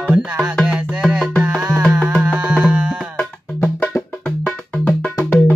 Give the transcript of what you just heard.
ஒன்னாக சேரத்தான்.